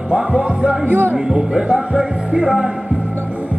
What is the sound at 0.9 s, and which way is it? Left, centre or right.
Music, right.